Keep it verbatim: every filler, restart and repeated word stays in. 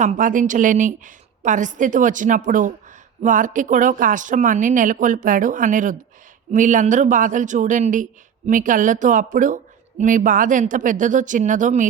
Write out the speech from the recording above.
సంపాదించలేని పరిస్థితి వచ్చినప్పుడు వారికి కూడా ఒక ఆశ్రమాన్ని నెలకొల్పాడు అనిరుద్. వీళ్ళందరూ బాధలు చూడండి మీ కళ్ళతో, అప్పుడు మీ బాధ ఎంత పెద్దదో చిన్నదో మీ.